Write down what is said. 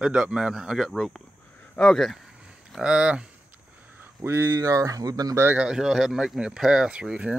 It doesn't matter. I got rope. Okay. We've been back out here. I had to make me a path through here.